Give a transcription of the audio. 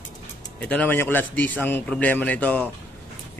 Ito naman yung clutch disc, ang problema nito,